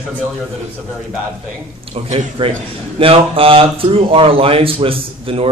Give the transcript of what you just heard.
Familiar that it's a very bad thing. Okay, great. Now, through our alliance with the